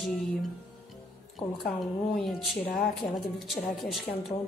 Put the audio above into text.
De colocar a unha, tirar, que ela teve que tirar, que acho que entrou um